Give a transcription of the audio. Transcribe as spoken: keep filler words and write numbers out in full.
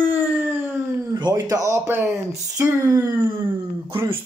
Heute Abend, Sü, grüßt.